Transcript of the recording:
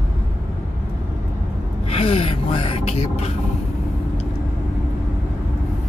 Moja ekipa.